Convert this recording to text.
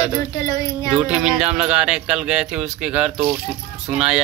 झूठे लोग इल्जाम लगा रहे हैं। कल गए थे उसके घर तो सुना।